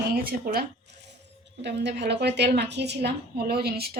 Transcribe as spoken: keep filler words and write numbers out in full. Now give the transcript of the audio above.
ভেঙে গেছে পুরো। ওটার মধ্যে ভালো করে তেল মাখিয়েছিলাম, হলেও জিনিসটা।